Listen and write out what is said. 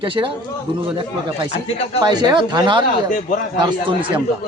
সেরা দুজন এক লগে পাইছি, পাইছে থানার দ্বারস্থ নিছি আমরা।